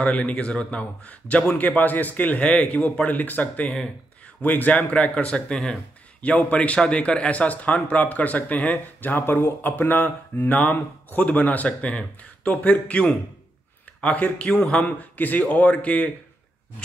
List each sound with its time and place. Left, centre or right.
0.0 s speech: left
14.0 s speech: left